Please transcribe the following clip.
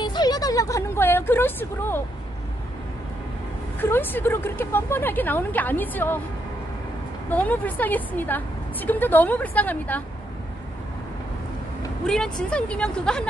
살려달라고 하는 거예요. 그런 식으로 그렇게 뻔뻔하게 나오는 게 아니죠. 너무 불쌍했습니다. 지금도 너무 불쌍합니다. 우리는 진상규명 그거 하나.